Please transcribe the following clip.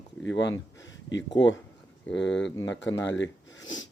Іван Іко на каналі.